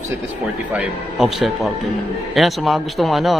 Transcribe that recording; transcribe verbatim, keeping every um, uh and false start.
Offset is forty-five. Offset forty. Mm. Ayan, sa mga gustong ano,